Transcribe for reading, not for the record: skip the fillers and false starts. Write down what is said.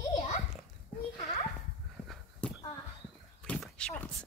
Here we have Refreshments.